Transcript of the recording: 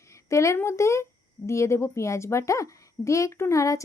তেলের মধ্যে দিয়ে দেবো পেঁয়াজ বাটা, দিয়ে একটু নাড়াচাড়া।